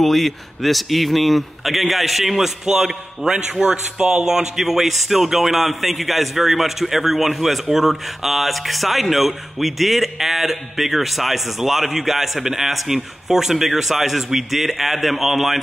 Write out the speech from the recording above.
This evening. Again, guys, shameless plug, Wrenchworks fall launch giveaway still going on. Thank you guys very much to everyone who has ordered. Side note, we did add bigger sizes. A lot of you guys have been asking for some bigger sizes. We did add them online.